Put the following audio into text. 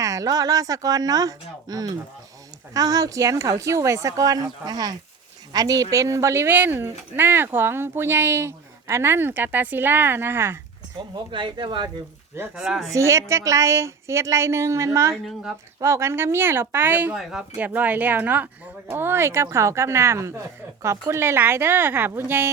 รอสะกอนเนาะ เฮาเขียนเขาคิ้วไว้สะกอนนะคะ อันนี้เป็นบริเวณหน้าของผู้ใหญ่อันนั้นกาตาศิลานะคะ ผม6 ไร่แต่ว่าสิเสียสละ สิเฮ็ดจักไรสิเฮ็ดไรหนึ่งแม่นบ่ ไร่หนึ่งครับ เว้ากันกับเมียเราไป เรียบร้อยครับ เรียบร้อยแล้วเนาะโอ้ยกับเขาวกับน้ำขอบคุณหลาย ๆ เด้อค่ะผู้ใหญ่